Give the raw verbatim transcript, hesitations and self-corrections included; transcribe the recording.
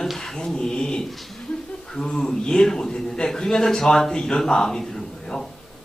당연히 그 이해를 못했는데 그러면서 저한테 이런 마음이 드는 거예요.